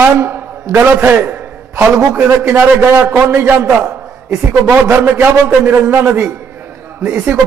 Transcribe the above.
गलत है। फल्गु के किनारे गया कौन नहीं जानता। इसी को बौद्ध धर्म में क्या बोलते हैं? निरंजना नदी। इसी को।